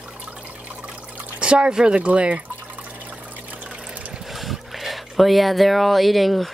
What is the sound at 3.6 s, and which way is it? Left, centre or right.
Water, centre.